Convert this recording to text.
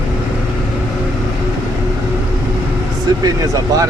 Sypie nie za bardzo.